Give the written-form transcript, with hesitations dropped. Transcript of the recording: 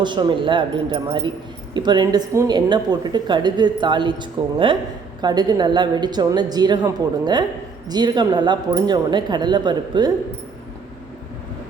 தோஷம் இல்லை அப்படின்ற மாதிரி. இப்போ 2 ஸ்பூன் எண்ணெய் போட்டுட்டு கடுகு தாளிச்சுக்கோங்க. கடுகு நல்லா வெடித்த உடனே ஜீரகம் போடுங்க. ஜீரகம் நல்லா பொரிஞ்ச உடனே கடலைப்பருப்பு.